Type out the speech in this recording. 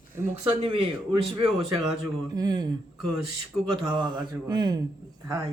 목사님이 우리 집에 오셔가지고 그 식구가 다 와가지고 다.